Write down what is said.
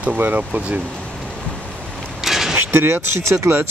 To bude na podzim. 34 let.